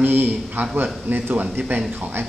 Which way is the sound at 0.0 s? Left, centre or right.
Right.